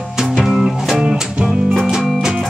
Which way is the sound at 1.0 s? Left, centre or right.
Centre.